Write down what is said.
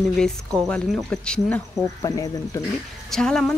వేసుకోవాలని ఒక చిన్న హోప్ అనేది ఉంటుంది. చాలామంది.